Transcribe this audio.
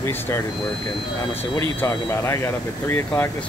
We started working. I said, what are you talking about? I got up at 3 o'clock this